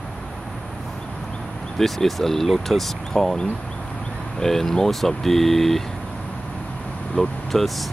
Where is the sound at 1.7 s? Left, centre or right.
Centre.